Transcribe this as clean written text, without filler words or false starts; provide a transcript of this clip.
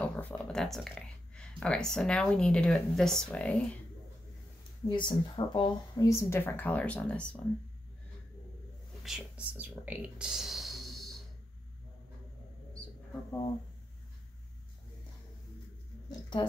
Overflow, but that's okay. Okay, so now we need to do it this way. Use some purple. We'll use some different colors on this one. Make sure this is right. So purple. It does.